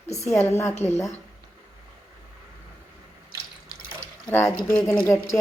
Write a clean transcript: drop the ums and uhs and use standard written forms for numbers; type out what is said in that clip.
ಬಿಸಿ ಹಾಲನ್ನು ಹಾಕಲಿಲ್ಲ. ರಾಗಿ ಬೇಗನೆ ಗಟ್ಟಿ.